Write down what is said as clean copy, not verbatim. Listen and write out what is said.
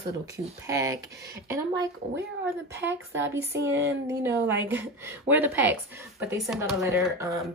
Little cute pack. And I'm like, where are the packs that I be seeing? You know, like, where are the packs? But they send out a letter.